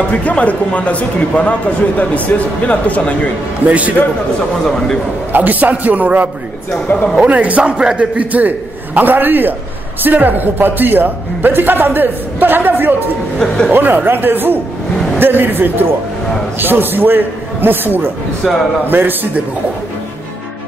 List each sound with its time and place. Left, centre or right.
0.1 s a man's voice: left
3.6 s a man's voice: right
4.6 s a man's voice: centre
5.3 s a man's voice: right
18.4 s a man's voice: centre
18.9 s a man's voice: right